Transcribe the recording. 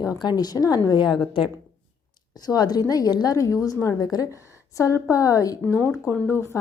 Condition ಅನ್ವಯ ಆಗುತ್ತೆ. So ಅದರಿಂದ ಎಲ್ಲರೂ ಯೂಸ್ ಮಾಡಬೇಕಾದ್ರೆ ಸ್ವಲ್ಪ ನೋಡಿಕೊಂಡು.